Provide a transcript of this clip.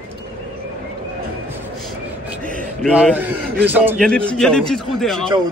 Il y a des petits trous d'air. Hein.